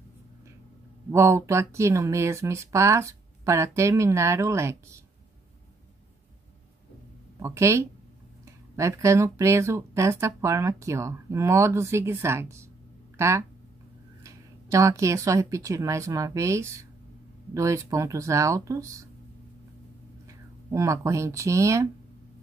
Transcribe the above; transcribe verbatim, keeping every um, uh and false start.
Volto aqui no mesmo espaço para terminar o leque, ok? Vai ficando preso desta forma aqui, ó, em modo zigue-zague, tá? Então, aqui é só repetir mais uma vez, dois pontos altos, uma correntinha.